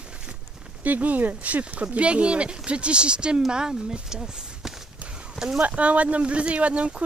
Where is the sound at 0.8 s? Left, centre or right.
Right; by 5.6 s centre.